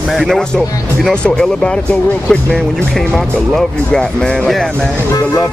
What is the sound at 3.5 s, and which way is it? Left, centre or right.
Speech, centre.